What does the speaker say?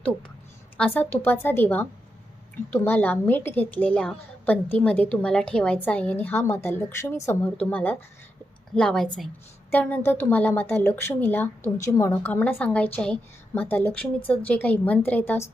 तूप. असा तुपाचा दिवा तुम्हाला मीठ घेतलेल्या पंतीमध्ये तुम्हाला ठेवायचा आहे आणि हा माता लक्ष्मीसमोर तुम्हाला लावायचा आहे. त्यानंतर तुम्हाला माता लक्ष्मीला तुमची मनोकामना सांगायची आहे. माता लक्ष्मीचं जे काही मंत्र येतात.